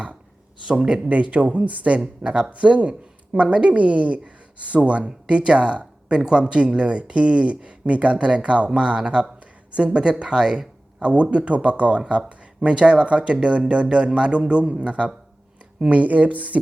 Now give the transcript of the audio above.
สมเด็จเดโชฮุนเซนนะครับ ซึ่งมันไม่ได้มีส่วนที่จะเป็นความจริงเลยที่มีการแถลงข่าวออกมานะครับ ซึ่งประเทศไทยอาวุธยุทโธปกรณ์ครับ ไม่ใช่ว่าเขาจะเดินเดินเดินมาดุ้มๆนะครับ มี F